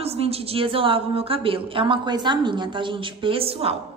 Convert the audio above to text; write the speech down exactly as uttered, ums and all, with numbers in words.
Os vinte dias eu lavo meu cabelo. É uma coisa minha, tá, gente? Pessoal.